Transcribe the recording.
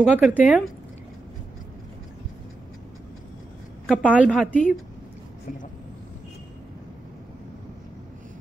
योगा करते हैं। कपालभाति।